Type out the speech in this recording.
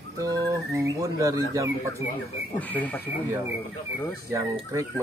Itu embun dari jam 4 subuh. Dari 4 subuh. Iya. Terus? Jangkrik.